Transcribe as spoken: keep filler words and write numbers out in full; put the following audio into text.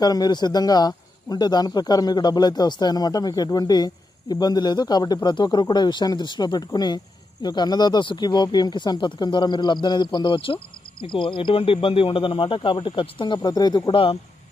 మీరు సిద్ధంగా ఉంటే దాని ప్రకారం మీకు డబ్బులు అయితే వస్తాయన్నమాట. మీకు ఎటువంటి ఇబ్బంది లేదు. కాబట్టి ప్రతి ఒక్కరు కూడా ఈ విషయాన్ని దృష్టిలో పెట్టుకుని ఈ యొక్క అన్నదాత సుఖీభవ పిఎం కిసాన్ పథకం ద్వారా మీరు లబ్ధి అనేది పొందవచ్చు. మీకు ఎటువంటి ఇబ్బంది ఉండదన్నమాట. కాబట్టి ఖచ్చితంగా ప్రతి రైతు కూడా.